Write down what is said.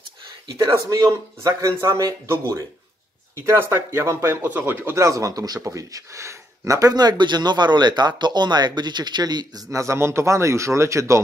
I teraz my ją zakręcamy do góry. I teraz tak, ja Wam powiem, o co chodzi. Od razu Wam to muszę powiedzieć. Na pewno jak będzie nowa roleta, to ona, jak będziecie chcieli na zamontowanej już rolecie